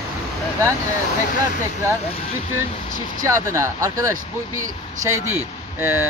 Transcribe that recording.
Ben tekrar tekrar bütün çiftçi adına, arkadaş bu bir şey değil.